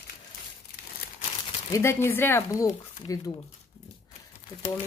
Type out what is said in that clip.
Видать, не зря я блог веду. Это у